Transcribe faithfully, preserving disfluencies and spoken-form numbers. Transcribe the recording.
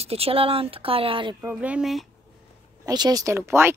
Este celălalt care are probleme. Aici este lupoaica.